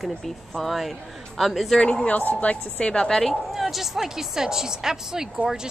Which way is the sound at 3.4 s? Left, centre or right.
Centre.